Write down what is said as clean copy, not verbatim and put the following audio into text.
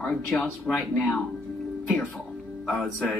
Are just right now fearful. I would say.